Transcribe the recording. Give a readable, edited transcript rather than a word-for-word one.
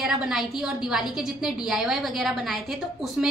बनाई थी और दिवाली के जितने DIY वगैरह बनाए थे तो उसमें।